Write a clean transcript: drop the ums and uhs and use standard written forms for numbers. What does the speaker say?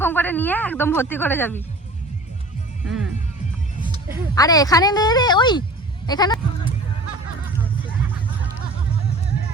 করে নিয়ে একদম ভর্তি করে যাবি। হুম। আরে এখানে নে রে, ওই এখানে।